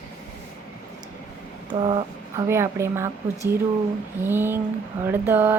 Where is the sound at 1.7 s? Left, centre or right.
Centre.